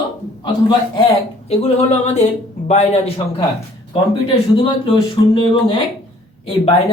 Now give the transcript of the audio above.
অথবা 1, এগুলো হলো আমাদের বাইনারি সংখ্যা। কম্পিউটার শুধুমাত্র 0 এবং 1 এই বাইনারি।